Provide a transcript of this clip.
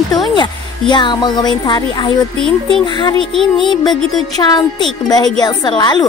Tentunya yang mengomentari Ayu Ting Ting hari ini begitu cantik, bahagia selalu.